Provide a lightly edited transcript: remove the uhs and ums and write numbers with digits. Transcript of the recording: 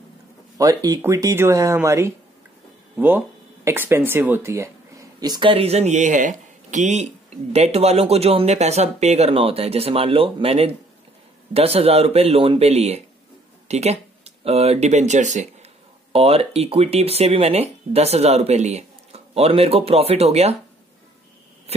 और इक्विटी जो है हमारी वो एक्सपेंसिव होती है। इसका रीजन ये है कि डेट वालों को जो हमने पैसा पे करना होता है, जैसे मान लो मैंने 10,000 रुपये लोन पे लिए, ठीक है, डिबेंचर से, और इक्विटी से भी मैंने 10,000 रुपये लिए और मेरे को प्रॉफिट हो गया।